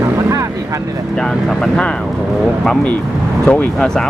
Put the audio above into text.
3,500 4,000นี่แหละ จาน3,500โอ้โห ปั๊มอีก โช้คอีกอ่ะ